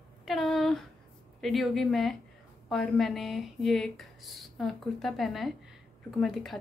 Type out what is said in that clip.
टना रेडी हो गई मैं, और मैंने ये एक कुर्ता पहना है, रुको मैं दिखा।